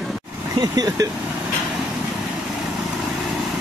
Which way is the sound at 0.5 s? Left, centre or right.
Right.